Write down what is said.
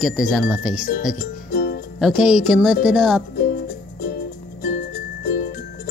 Get this out of my face. Okay. Okay, you can lift it up.